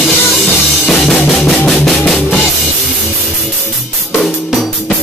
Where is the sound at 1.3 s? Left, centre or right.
Centre.